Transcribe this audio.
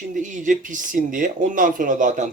İçinde iyice pişsin diye. Ondan sonra zaten.